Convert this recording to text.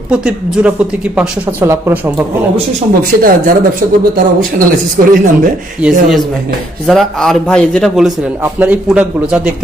প্রতি জোড়া প্রতি কি 500-700 লাভ করা সম্ভব? অবশ্যই সম্ভব, সেটা যারা ব্যবসা করবে তারা অবশ্যই অ্যানালাইসিস করেই নামবে। ইয়েস ভাই। যারা আর ভাই যেটা বলেছিলেন আপনার এই প্রোডাক্টগুলো যা দেখতে।